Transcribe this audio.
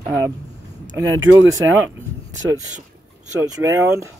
I'm going to drill this out so it's round.